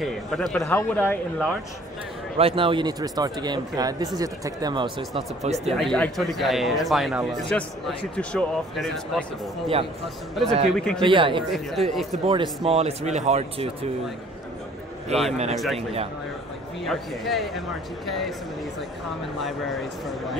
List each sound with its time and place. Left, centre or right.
0.0 s a man's voice: centre
2.3 s speech: right
5.8 s a man's voice: centre
10.7 s a man's voice: centre
11.0 s speech: right
11.5 s a man's voice: centre
12.3 s speech: right
15.1 s speech: right
15.5 s a man's voice: centre
16.8 s a man's voice: centre
19.4 s a man's voice: centre